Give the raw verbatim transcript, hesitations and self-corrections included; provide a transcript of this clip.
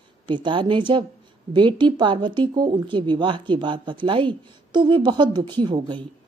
पिता ने जब बेटी पार्वती को उनके विवाह की बात बतलाई तो वे बहुत दुखी हो गई।